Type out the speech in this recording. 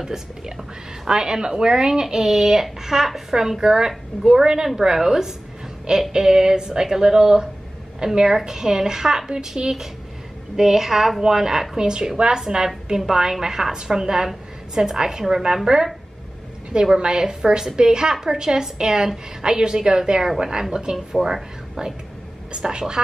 This video. I am wearing a hat from Goorin and Bros. It is like a little American hat boutique. They have one at Queen Street West, and I've been buying my hats from them since I can remember. They were my first big hat purchase, and I usually go there when I'm looking for like special hats.